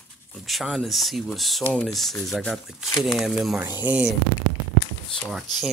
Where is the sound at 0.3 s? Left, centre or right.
Centre.